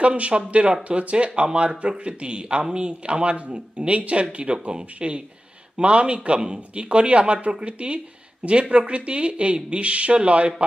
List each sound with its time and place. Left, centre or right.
0.0 s a man's voice: right
2.9 s speech: right